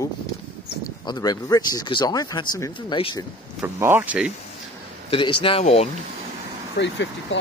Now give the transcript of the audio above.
On the Rainbow Riches, because I've had some information from Marty that it is now on 355.